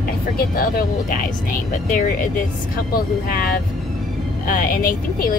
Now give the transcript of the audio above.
I forget the other little guy's name, but they're this couple who have, and they think they live